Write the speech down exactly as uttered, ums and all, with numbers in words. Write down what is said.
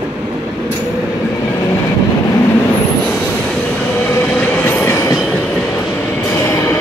(no speech)